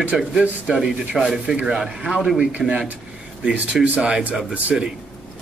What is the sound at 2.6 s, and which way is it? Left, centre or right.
Speech, centre.